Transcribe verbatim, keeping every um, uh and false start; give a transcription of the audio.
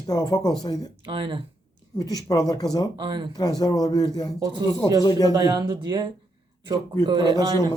Daha ufak olsaydı Aynen. müthiş paralar kazanıp Aynen. transfer olabilirdi yani. otuz otuz yaşına geldi. Dayandı diye çok, Çok büyük paralar şey öyle aynen. olmaz.